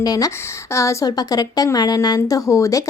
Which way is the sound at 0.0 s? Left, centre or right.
Left.